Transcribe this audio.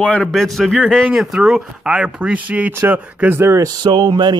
Quite a bit. So if you're hanging through, I appreciate you because there is so many.